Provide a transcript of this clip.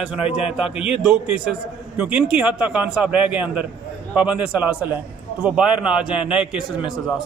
सुनाई जाएँ, ताकि ये दो केसेस, क्योंकि इनकी हद तक खान साहब रह गए अंदर, पाबंद सलासल हैं, तो वो बाहर ना आ जाएँ, नए केसेस में सज़ा।